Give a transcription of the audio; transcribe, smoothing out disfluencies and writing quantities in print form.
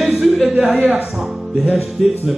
Jésus est derrière ça. Der Herr steht zu.